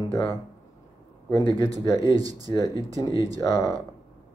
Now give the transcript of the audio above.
And when they get to their age, to their teenage,